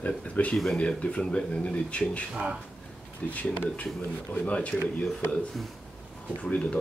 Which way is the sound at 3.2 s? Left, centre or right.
Left.